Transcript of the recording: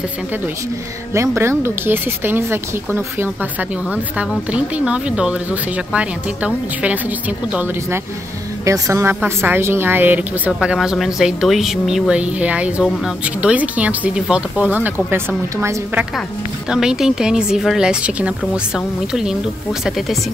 62. Lembrando que esses tênis aqui, quando eu fui ano passado em Orlando, estavam 39 dólares, ou seja, 40. Então, diferença de 5 dólares, né? Pensando na passagem aérea, que você vai pagar mais ou menos aí 2 mil aí reais, ou não, acho que 2.500 e de volta para Orlando, né? Compensa muito mais vir pra cá. Também tem tênis Everlast aqui na promoção, muito lindo, por 75